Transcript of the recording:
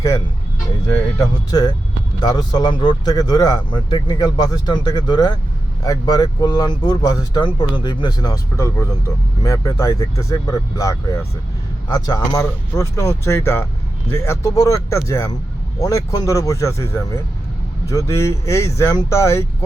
দেখেন, এই যে এটা হচ্ছে দারুস সালাম রোড থেকে ধরে, মানে technical bus stand থেকে ধরে একবারে কল্যাণপুর বাস স্ট্যান্ড পর্যন্ত, ইবনে সিনা হসপিটাল পর্যন্ত ম্যাপে তাই দেখতেছি একবারে ব্ল্যাক হয়ে আছে। আচ্ছা, আমার প্রশ্ন হচ্ছে এটা যে এত বড় একটা জ্যাম, অনেকক্ষণ ধরে বসে আছি জ্যামে, যদি এই জ্যামটাই